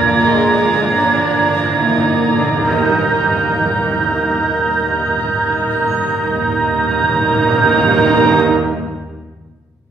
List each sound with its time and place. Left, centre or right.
0.0 s music: centre
2.6 s music: centre
6.9 s music: centre